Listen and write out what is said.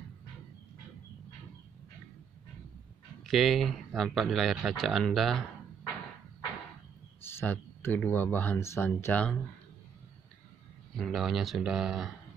Oke, tampak di layar kaca Anda satu dua bahan sancang yang daunnya sudah